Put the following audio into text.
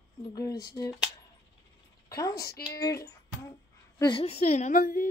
The Zip. Kind of scared. Because listen, I'm a little.